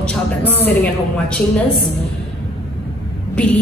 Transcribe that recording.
Child that's sitting at home watching this, believe.